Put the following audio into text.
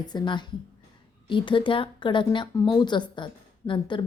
नाही. इथं त्या कडाकण्या मऊच असतात. नंतर.